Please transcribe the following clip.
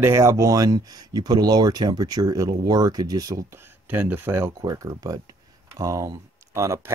To have one, you put a lower temperature, it'll work. It just will tend to fail quicker. But on a